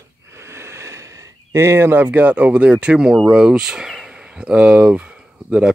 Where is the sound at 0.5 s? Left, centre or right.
Right.